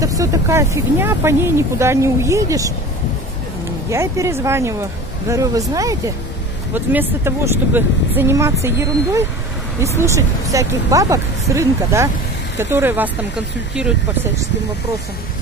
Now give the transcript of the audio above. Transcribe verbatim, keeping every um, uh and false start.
Это все такая фигня, по ней никуда не уедешь. Я ей перезваниваю. Говорю, вы знаете, вот вместо того, чтобы заниматься ерундой и слушать всяких бабок с рынка, да, которые вас там консультируют по всяческим вопросам.